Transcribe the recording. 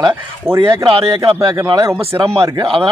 ஒரு ஏக்கர் அரை ஏக்கரா பேக்கிறனால ரொம்ப சிரமமாக இருக்குது. அதனால்.